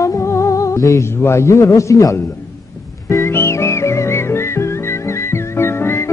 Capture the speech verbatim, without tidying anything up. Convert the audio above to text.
Les Joyeux Rossignols.